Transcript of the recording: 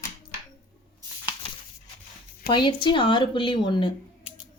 பயிற்சி 6.1.